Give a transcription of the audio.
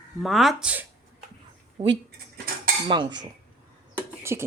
মাছ with মাংস, chicken.